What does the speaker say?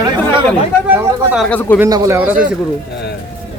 তার কাছে কইবেন না বলে আমরা কইছে গরু।